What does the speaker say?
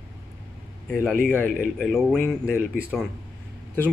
La liga, el O-ring del pistón. Este es un